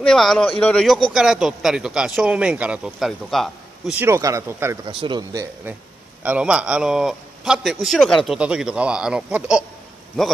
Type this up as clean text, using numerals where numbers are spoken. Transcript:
では、いろいろ横から撮ったりとか、正面から撮ったりとか、後ろから撮ったりとかするんでね。まあ、パッて後ろから撮った時とかは、パッて、あ、なんか。